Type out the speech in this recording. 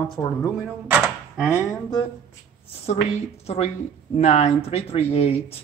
For aluminum and 339, 338.